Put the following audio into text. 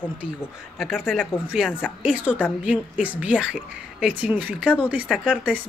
Contigo. La carta de la confianza. Esto también es viaje. El significado de esta carta es